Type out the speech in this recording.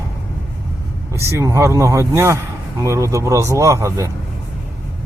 Усім гарного дня, миру, добра, злагоди.